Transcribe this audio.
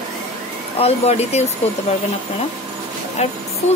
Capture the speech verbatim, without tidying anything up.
All বডিতে use করতে পারবেন আপনারা। আর ফুল।